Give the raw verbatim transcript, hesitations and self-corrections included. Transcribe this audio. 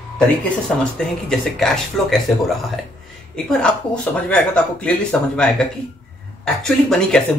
तरीके से समझते हैं कि जैसे कैश फ्लो कैसे हो रहा है। एक बार आपको वो समझ में आएगा तो आपको क्लियरली समझ में आएगा कि एक्चुअली मनी कैसे।